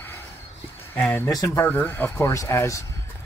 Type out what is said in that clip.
And this inverter, of course, as